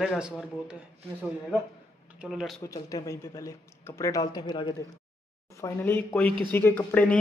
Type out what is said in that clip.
इस बार बहुत है, इतने से हो जाएगा। तो चलो लेट्स को चलते हैं वहीं पे, पहले कपड़े डालते हैं फिर आगे देखते हैं। फाइनली कोई किसी के कपड़े नहीं।